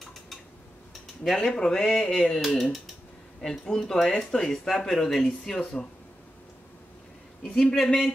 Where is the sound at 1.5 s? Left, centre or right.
Centre.